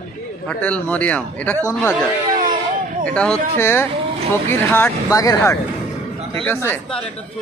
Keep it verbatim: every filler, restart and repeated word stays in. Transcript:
Hotel Mariam, এটা কোন বাজার? এটা হচ্ছে ফকিরহাট, বাগেরহাট, ঠিক আছে।